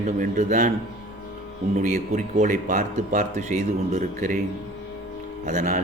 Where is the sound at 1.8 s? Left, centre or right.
Right.